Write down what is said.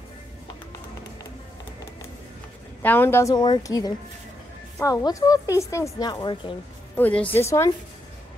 That one doesn't work either. Oh, what's with these things not working? Oh, there's this one.